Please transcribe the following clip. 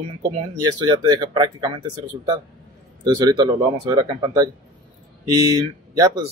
Común y esto ya te deja prácticamente ese resultado. Entonces ahorita lo vamos a ver acá en pantalla. Y ya pues.